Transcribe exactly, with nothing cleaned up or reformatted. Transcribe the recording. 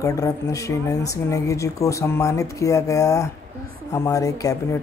रत्न श्री नरेंद्र सिंह नेगी जी को सम्मानित किया गया हमारे कैबिनेट।